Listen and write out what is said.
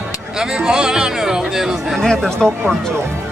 Ja, vi får höra nu då om det är någonting. Den heter Stockholmslåt.